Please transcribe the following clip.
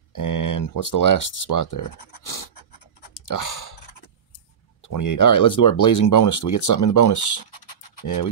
And what's the last spot there? 28. All right, let's do our blazing bonus. Do we get something in the bonus? Yeah, we